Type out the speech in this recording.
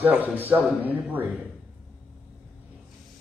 Themselves and selling any bread.